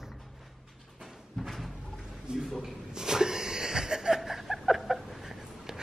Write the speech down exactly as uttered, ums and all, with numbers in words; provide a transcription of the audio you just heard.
You fucking.